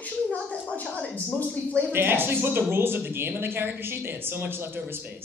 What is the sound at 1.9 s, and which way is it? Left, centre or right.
Speech, right.